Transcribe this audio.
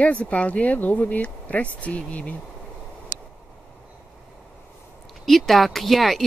Я заполняю новыми растениями. Итак, я